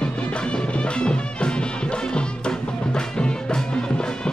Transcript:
(no speech)